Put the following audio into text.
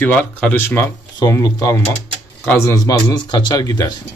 Var. Karışmam. Sorumluluk da almam. Gazınız mazınız kaçar gider.